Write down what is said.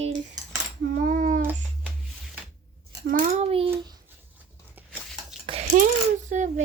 Mor, mavi, kırmızı ve